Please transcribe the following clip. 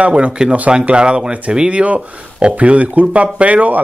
Bueno, es que no se han aclarado con este vídeo, os pido disculpas, pero a